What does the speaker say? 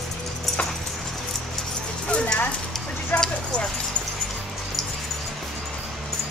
Luna, what'd you drop it for?